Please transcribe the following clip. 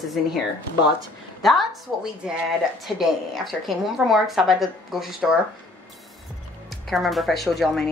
Is in here, but that's what we did today. After I came home from work, stopped by the grocery store. Can't remember if I showed you all my